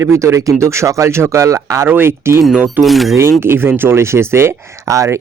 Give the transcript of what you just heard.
এর ভিতরে কিন্তু সকাল সকাল আরও একটি নতুন রিং ইভেন্ট চলে এসেছে। আর